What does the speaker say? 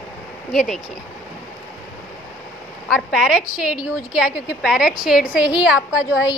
ये देखिए, और parrot shade use किया क्योंकि पैरेट शेड से ही आपका जो है।